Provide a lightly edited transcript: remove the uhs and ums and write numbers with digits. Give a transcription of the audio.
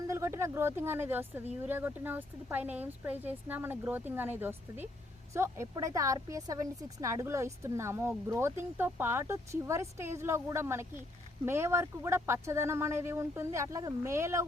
మందులు కొట్టిన గ్రోతింగ్ అనేది వస్తుంది, యూరియా కొట్టినా వస్తుంది, పైన ఏం స్ప్రే చేసినా మన గ్రోతింగ్ అనేది వస్తుంది. సో ఎప్పుడైతే RPS 76ని అడుగులో ఇస్తున్నామో గ్రోతింగ్తో పాటు చివరి స్టేజ్లో కూడా మనకి మే వరకు కూడా పచ్చదనం అనేది ఉంటుంది. అట్లాగే మేలో